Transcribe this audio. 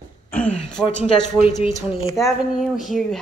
14-43 28th Avenue. Here you